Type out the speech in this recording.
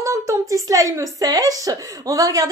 Pendant que ton petit slime sèche, on va regarder.